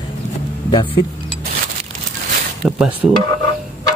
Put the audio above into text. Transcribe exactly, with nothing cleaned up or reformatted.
David. Lepas tu.